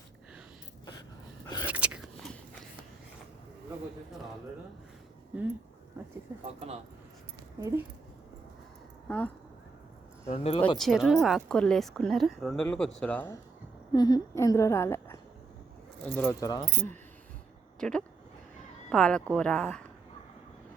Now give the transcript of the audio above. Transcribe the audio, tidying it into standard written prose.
వచ్చేసారు. పక్కన ఏది? రెండిళ్ళకి? వచ్చారు, ఆకుకూరలు వేసుకున్నారు. రెండిళ్ళకి వచ్చారా? ఎందులో రాలే. ఎందులో వచ్చారా? చూడు, పాలకూర.